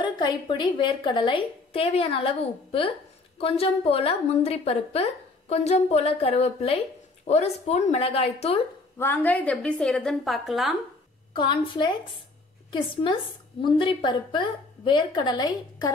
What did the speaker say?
ஒரு கைப்பிடி வேர்க்கடலை, தேவையான அளவு உப்பு, கொஞ்சம் போல முந்திரி பருப்பு, கொஞ்சம் போல கருவேப்பிலை, ஒரு ஸ்பூன் மிளகாய்த்தூள். வாங்க இது எப்படி செய்யறதுன்னு பார்க்கலாம். கார்ன்ஃப்ளேக்ஸ், கிஸ்மிஸ், முந்திரி பருப்பு, வேர்க்கடலை,